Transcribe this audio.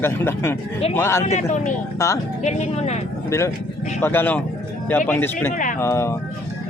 Ganda. Mga antik. Bilhin mo na, Tony. Ha? Bilhin mo na. Pag ano, kaya pang display. I-display mo lang. Oo.